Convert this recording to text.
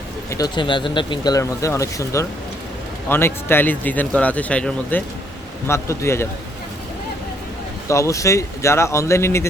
এটা হচ্ছে magenta pink কালারের মধ্যে, অনেক সুন্দর, অনেক স্টাইলিশ ডিজাইন করা আছে শাড়িটার মধ্যে, মাত্র 2000। তো অবশ্যই যারা অনলাইনে নিতে